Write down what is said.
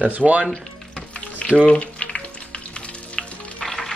That's one, that's two.